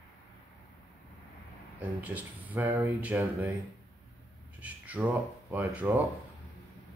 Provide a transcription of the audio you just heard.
And just very gently, just drop by drop.